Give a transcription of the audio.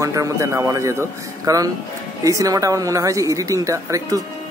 ঘন্টার মধ্যে নামানো যেত, কারণ এই সিনেমাটা আমার মনে হয় যে এডিটিংটা আরেকটু।